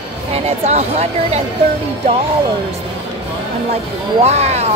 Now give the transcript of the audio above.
And it's $130. I'm like, wow.